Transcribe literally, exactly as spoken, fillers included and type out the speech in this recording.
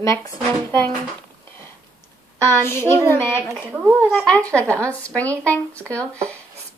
Mix and everything. And you can even make, ooh, I actually like that one, it's a springy thing, it's cool.